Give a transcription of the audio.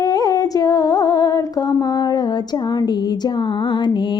જળ કમળ ચાંડી જાને.